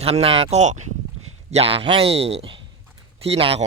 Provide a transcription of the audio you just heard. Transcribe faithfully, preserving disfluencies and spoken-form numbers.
ทำนาก็ อย่าให้ ที่นาของ